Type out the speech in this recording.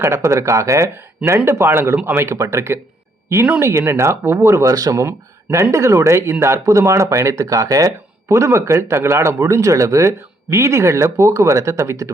கடப்பதற்காக நண்டு பாலங்களும் அமைக்கப்பட்டிருக்கு. இன்னொன்னு என்னன்னா, ஒவ்வொரு வருஷமும் நண்டுகளோட இந்த அற்புதமான பயணத்துக்காக பொதுமக்கள் தங்களால முடிஞ்ச அளவு வீதிகளில் போக்குவரத்தை தவிர்த்துட்டு.